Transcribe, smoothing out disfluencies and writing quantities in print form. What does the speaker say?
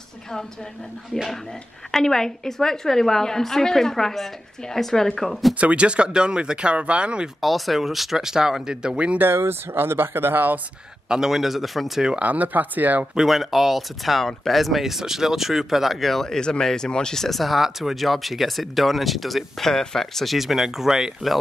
The counter and then have it. Anyway, it's worked really well. Yeah, I'm super impressed. Worked, yeah. It's really cool. So we just got done with the caravan. We've also stretched out and did the windows on the back of the house and the windows at the front too, and the patio. We went all to town. But Esme is such a little trooper. That girl is amazing. Once she sets her heart to a job, she gets it done and she does it perfect. So she's been a great little